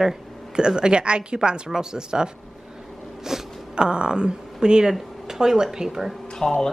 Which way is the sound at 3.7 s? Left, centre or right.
Right.